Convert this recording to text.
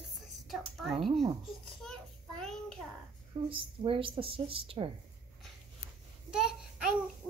Sister, but we can't find her. Where's the sister?